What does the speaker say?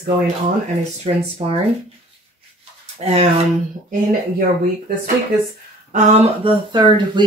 Going on and it's transpiring in your week. This week is the third week.